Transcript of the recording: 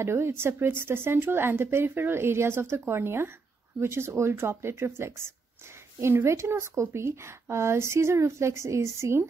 It separates the central and the peripheral areas of the cornea, which is oil droplet reflex. In retinoscopy, scissor reflex is seen.